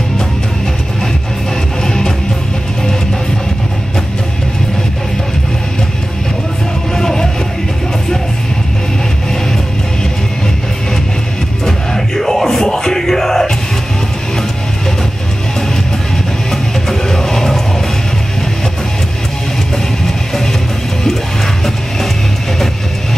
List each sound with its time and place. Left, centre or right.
1.8 s music: centre
7.0 s music: centre
11.6 s music: centre
16.9 s music: centre